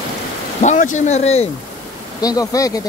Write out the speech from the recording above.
Vamos, Chimerrín. Tengo fe que te